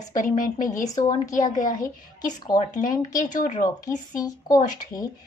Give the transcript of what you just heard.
Experiment में ये show on किया गया है कि स्कॉटलैंड के जो रॉकी सी कोस्ट है।